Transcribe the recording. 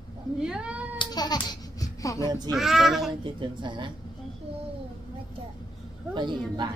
Lên gì có lên cái trường xài. Phải gì.